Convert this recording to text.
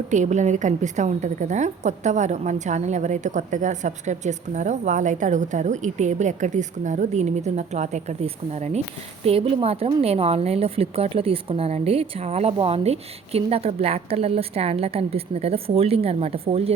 Table అనేది కనిపిస్తూ ఉంటుంది కదా. కొత్త వారు మన ఛానల్ ఎవరైతే కొత్తగా సబ్స్క్రైబ్ చేసుకున్నారో వాళ్ళైతే అడుగుతారు, ఈ టేబుల్ ఎక్కడ తీసుకున్నారు, దీని మీద ఉన్న క్లాత్ ఎక్కడ తీసుకున్నారని. టేబుల్ మాత్రం నేను ఆన్లైన్లో ఫ్లిప్కార్ట్లో తీసుకున్నానండి. చాలా బాగుంది. కింద అక్కడ బ్లాక్ కలర్లో స్టాండ్లా కనిపిస్తుంది కదా, ఫోల్డింగ్ అనమాట. ఫోల్డ్.